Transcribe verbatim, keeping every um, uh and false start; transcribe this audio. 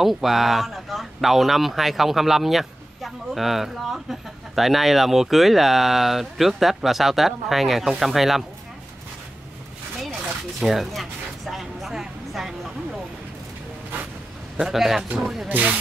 Và đầu năm hai không hai lăm nha. À, tại nay là mùa cưới là trước Tết và sau Tết hai không hai lăm. Yeah. Rất là đẹp. Ừ.